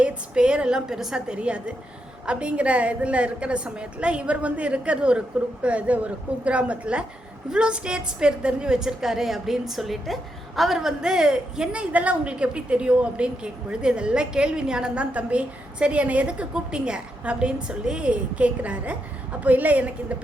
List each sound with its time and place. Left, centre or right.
0.0 s a woman's voice: centre